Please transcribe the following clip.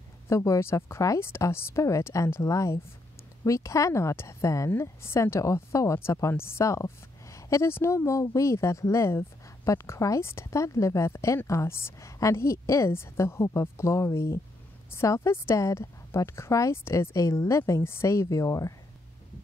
The words of Christ are spirit and life. We cannot, then, center our thoughts upon self. It is no more we that live, but Christ that liveth in us, and he is the hope of glory. Self is dead, but Christ is a living Savior.